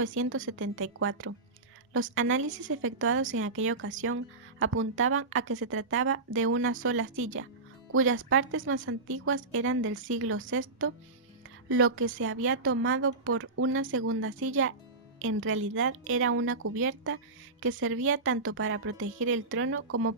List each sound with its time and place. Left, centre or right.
0.0 s a woman's voice: right